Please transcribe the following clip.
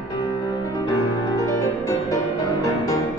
(no speech)